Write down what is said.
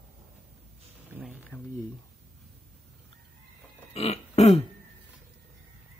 Cái này làm cái gì?